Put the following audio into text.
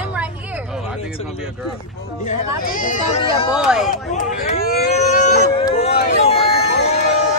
Right here. Oh, I think it's gonna be a girl. And I think it's gonna be a boy.